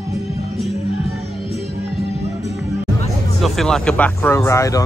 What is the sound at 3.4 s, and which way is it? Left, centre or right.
Speech, centre.